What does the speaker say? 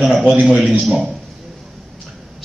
Τον απόδημο ελληνισμό.